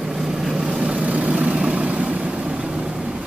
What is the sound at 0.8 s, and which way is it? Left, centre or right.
Vehicle, right.